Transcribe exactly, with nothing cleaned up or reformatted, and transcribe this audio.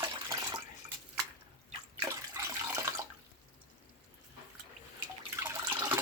(no speech)